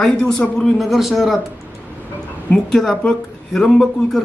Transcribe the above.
काही दिवसापूर्वी नगर शहरात मुख्याध्यापक हेरंब कुलकर्णी.